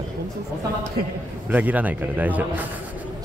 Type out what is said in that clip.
裏切らないから大丈夫。